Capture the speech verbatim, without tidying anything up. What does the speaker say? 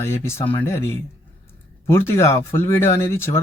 వేపిస్తామండి. అది పూర్తిగా full video అనేది చివరి.